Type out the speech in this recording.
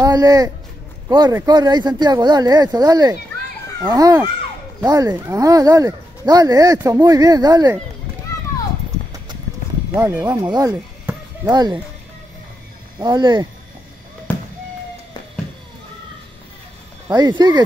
Dale. Corre, corre ahí, Santiago, dale, eso, dale. Ajá, dale, ajá, dale. Dale, eso, muy bien, dale. Dale, vamos, dale. Dale. Dale. Ahí, sigue.